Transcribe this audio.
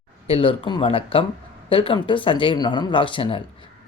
எல்லோருக்கும் வணக்கம். Welcome to Sanjay நானும் வ்லாக் சேனல்.